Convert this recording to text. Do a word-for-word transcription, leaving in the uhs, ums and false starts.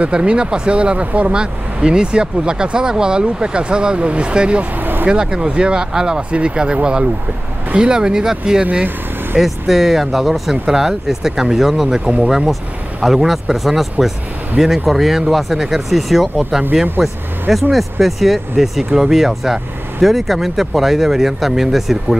Termina Paseo de la Reforma, inicia pues la Calzada Guadalupe, Calzada de los Misterios, que es la que nos lleva a la Basílica de Guadalupe. Y la avenida tiene este andador central, este camellón donde, como vemos, algunas personas pues vienen corriendo, hacen ejercicio, o también pues es una especie de ciclovía, o sea, teóricamente por ahí deberían también de circular.